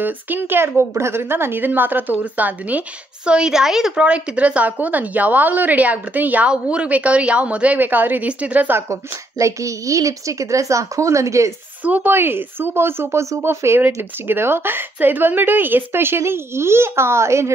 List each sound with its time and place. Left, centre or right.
0.0 s a woman's voice: right
3.3 s a woman's voice: centre
8.7 s a woman's voice: right
11.8 s a woman's voice: right